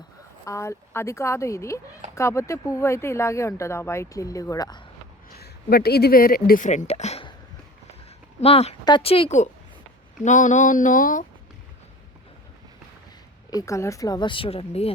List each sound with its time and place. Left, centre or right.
0.4 s speech: centre
5.3 s speech: left
8.4 s speech: left
13.5 s speech: centre